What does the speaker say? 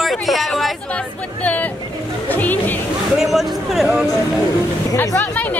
DIYs with the changing. I mean, we'll just put it over. I brought my